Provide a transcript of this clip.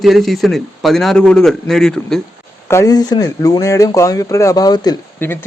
സീസണിൽ 16 ഗോളുകൾ നേടിയിട്ടുണ്ട്. കഴിഞ്ഞ സീസണിൽ ലൂണയുടെയും ക്വാമി പെപ്രയുടെ അഭാവത്തിൽ ദിമിത്രി.